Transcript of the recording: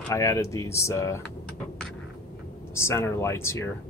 I added these center lights here.